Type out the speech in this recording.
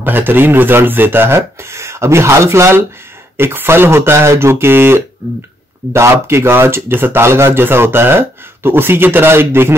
बेहतरीन रिजल्ट देता है। अभी हाल फिलहाल एक फल होता है जो कि डाब के गाछ जैसा, ताल गाछ जैसा होता है, तो उसी की तरह एक देखने।